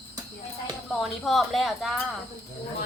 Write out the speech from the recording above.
หม้อนี้พร้อมแล้วจ้า